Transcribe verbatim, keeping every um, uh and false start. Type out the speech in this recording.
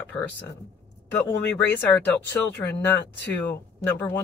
Person. But when we raise our adult children not to, number one,